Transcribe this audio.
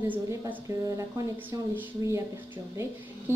Désolée parce que la connexion est شوية perturbée.